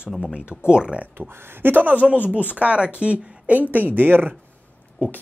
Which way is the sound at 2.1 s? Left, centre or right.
Right.